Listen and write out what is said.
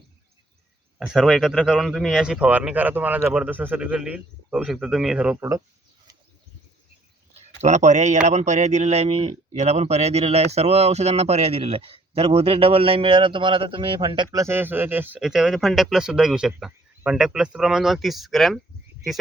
सर्व एकत्र करून तुम्ही याची फवारणी करा, तुम्हाला जबरदस्त असं रिझल्ट येईल. बघू शकता तुम्ही हे सर्व प्रोडक्ट. तुम्हाला पर्याय, याला पण पर्याय दिलेला आहे मी, याला पण पर्याय दिलेला आहे, सर्व औषधांना पर्याय दिलेला आहे. जर गोदरेज डबल नाही मिळाला तुम्हाला तर तुम्ही फंटॅक प्लस याच्याऐवजी फंटॅक प्लससुद्धा घेऊ शकता. फंटॅक प्लसचं प्रमाण तुम्हाला 30 ग्रॅम 30.